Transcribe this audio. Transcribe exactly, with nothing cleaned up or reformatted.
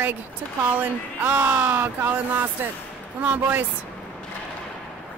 Greg to Colin. Oh, Colin lost it. Come on, boys.